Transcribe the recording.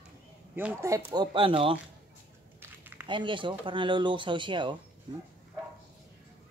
Yung type of ano, ayan guys, oh, parang nalulusaw siya, oh.